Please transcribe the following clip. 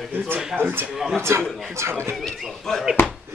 It's already passed. I'm not gonna do it now. I'm not gonna do it, so. But.